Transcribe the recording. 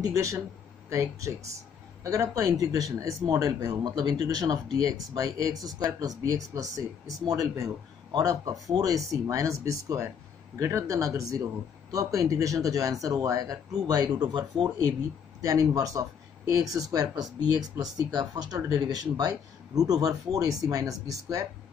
Integration का एक tricks, अगर आपका इंटीग्रेशन इस मॉडल पे हो, मतलब integration of dx by a x square plus b x plus c इस मॉडल पे हो और आपका 4ac minus b square greater than अगर 0 हो, तो आपका इंटीग्रेशन का जो आंसर वो आएगा 2 by root over 4ab tan inverse of a x square plus b x plus c का first order derivation by root over 4ac minus b square।